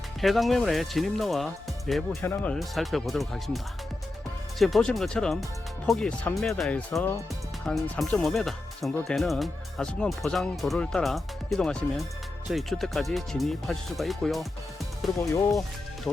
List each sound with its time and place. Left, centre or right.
0.2 s speech: centre